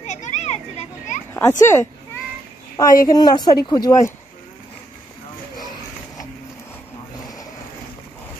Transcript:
আছে? আয় এখানে নার্সারি খুঁজবো, আয়।